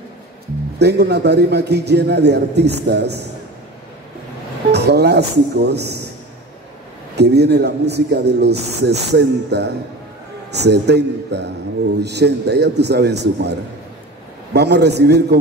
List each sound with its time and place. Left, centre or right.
0.7 s a man's voice: right
4.7 s a man's voice: right
7.2 s a man's voice: right
14.5 s a man's voice: right